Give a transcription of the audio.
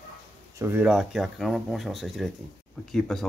Deixa eu virar aqui a câmera para mostrar vocês direitinho. Aqui, pessoal.